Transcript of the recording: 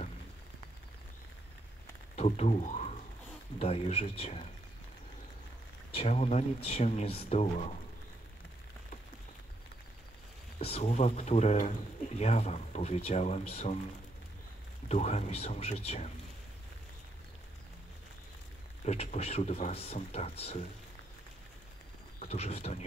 To duch daje życie. Ciało na nic się nie zdoła. Słowa, które ja wam powiedziałem, są duchem i są życiem. Lecz pośród was są tacy, którzy w to nie